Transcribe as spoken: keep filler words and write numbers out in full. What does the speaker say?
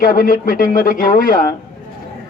Cabinet मीटिंगमध्ये घेऊया.